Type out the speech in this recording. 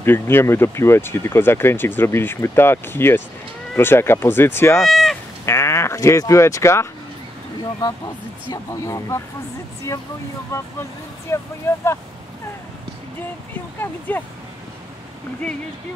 Biegniemy do piłeczki, tylko zakręcik zrobiliśmy, tak jest. Proszę, jaka pozycja. Ach, gdzie jest piłeczka? Bojowa pozycja, bojowa pozycja, bojowa pozycja, bojowa. Gdzie piłka, gdzie? Gdzie jest piłka?